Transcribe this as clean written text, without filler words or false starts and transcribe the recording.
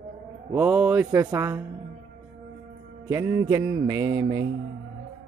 我是啥？甜甜美美。